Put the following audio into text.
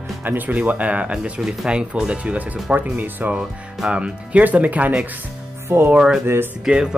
I'm just really thankful that you guys are supporting me. So here's the mechanics for this